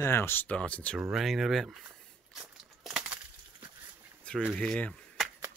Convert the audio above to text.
Now starting to rain a bit through here.